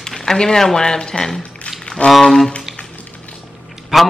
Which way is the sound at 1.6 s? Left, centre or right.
Left.